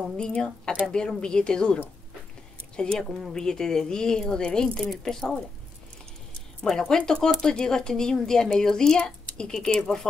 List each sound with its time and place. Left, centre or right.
0.2 s speech: centre
6.6 s speech: centre